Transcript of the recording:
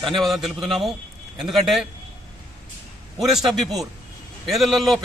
ధన్యవాదాలు తెలుపుతున్నాము. ఎందుకంటే poorest of the poor, పేదలలో.